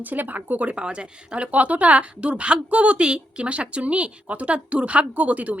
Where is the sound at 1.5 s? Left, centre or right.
Right.